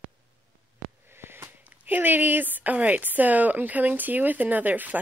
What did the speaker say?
Hey ladies! Alright, so I'm coming to you with another